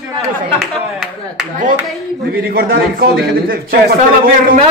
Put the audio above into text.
Devi ricordare il codice del Cioè, stava.